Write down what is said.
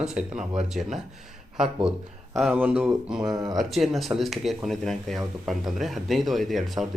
ಸಹಿತ ನಾವು ಅರ್ಜಿಯನ್ನು ಹಾಕ್ಬೋದು. ಆ ಒಂದು ಅರ್ಜಿಯನ್ನು ಸಲ್ಲಿಸಲಿಕ್ಕೆ ಕೊನೆ ದಿನಾಂಕ ಯಾವುದಪ್ಪ ಅಂತಂದರೆ 15/5/2000.